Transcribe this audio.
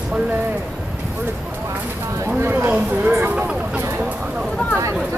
원래.